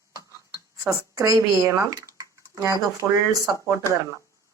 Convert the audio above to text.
Subscribe ചെയ്യണം, ഞങ്ങൾക്ക് full support തരണം.